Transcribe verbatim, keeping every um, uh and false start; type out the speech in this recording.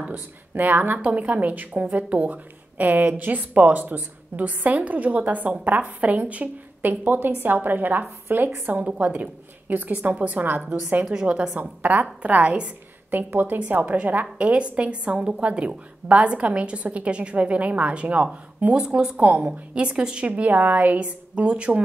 Né, anatomicamente com o vetor é, dispostos do centro de rotação para frente, tem potencial para gerar flexão do quadril. E os que estão posicionados do centro de rotação para trás tem potencial para gerar extensão do quadril. Basicamente isso aqui que a gente vai ver na imagem, ó. Músculos como isquiotibiais, glúteo.